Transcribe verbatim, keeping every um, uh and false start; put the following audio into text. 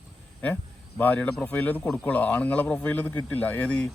ഏഹ് ഭാര്യയുടെ പ്രൊഫൈലിൽ ഇത് കൊടുക്കുള്ളൂ, ആണുങ്ങളെ പ്രൊഫൈലിൽ ഇത് കിട്ടില്ല. ഏത്?